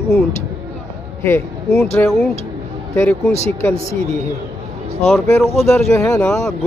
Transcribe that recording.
ऊँट है, ऊँट रे ऊँट तेरे कौन सी कल सीधी है। और फिर उधर जो है ना।